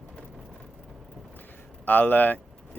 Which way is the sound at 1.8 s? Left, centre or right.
Left.